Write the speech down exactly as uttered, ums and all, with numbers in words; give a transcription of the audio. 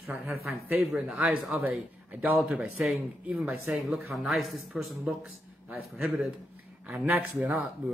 Try, try to find favor in the eyes of a idolater by saying, even by saying, look how nice this person looks, that is prohibited. And next, we are not, we